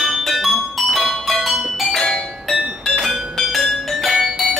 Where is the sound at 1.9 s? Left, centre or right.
Centre.